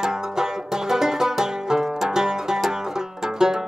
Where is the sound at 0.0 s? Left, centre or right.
Centre.